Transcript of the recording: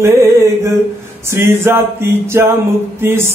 ग, स्त्री जातीच्या मुक्ती.